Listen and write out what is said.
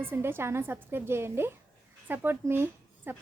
ఉంటే channel subscribe చేయండి. Support me.